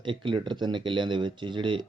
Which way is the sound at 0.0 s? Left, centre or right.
Centre.